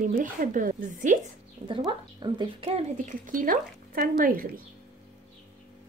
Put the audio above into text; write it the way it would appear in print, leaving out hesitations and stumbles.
مليح بالزيت. دروك نضيف كامل هذيك الكيله تاع الماء يغلي.